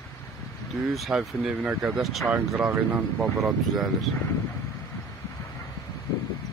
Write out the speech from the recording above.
Düz Həbibin evinə qədər çayın qırağı ilə bura düzəlir.